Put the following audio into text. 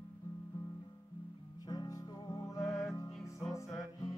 Cień stuletnich sosen.